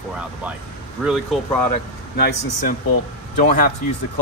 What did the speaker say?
Out of the bike. Really cool product, nice and simple. Don't have to use the